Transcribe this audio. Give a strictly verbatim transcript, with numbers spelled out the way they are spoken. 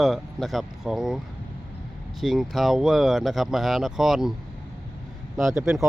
นะครับของ King Tower นะครับ มหานคร น่าจะเป็นของ